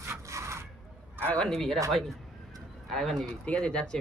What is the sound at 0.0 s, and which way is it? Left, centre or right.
Wood, right.